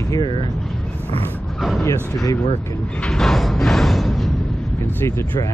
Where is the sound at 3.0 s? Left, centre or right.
Centre.